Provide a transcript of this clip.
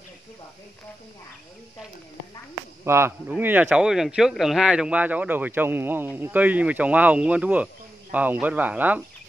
Vâng, đúng như nhà cháu đằng trước, đằng 2, đằng 3 cháu đều phải trồng cây nhưng mà trồng hoa hồng luôn thua. Hoa hồng vất vả lắm.